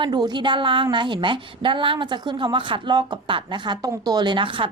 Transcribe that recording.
มาดูที่ด้านล่างนะเห็นไหมด้านล่างมันจะขึ้นคำว่าคัดลอกกับตัดนะคะ ตรงตัวเลยนะคัด